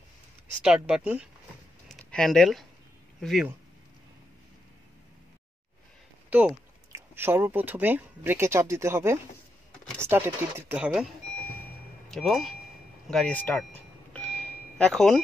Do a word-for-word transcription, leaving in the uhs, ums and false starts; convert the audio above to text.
Start button, handle, view. তো সর্বপ্রথমে ব্রেকে চাপ দিতে হবে, স্টার্টে টিপ দিতে হবে এবং গাড়ি স্টার্ট। এখন।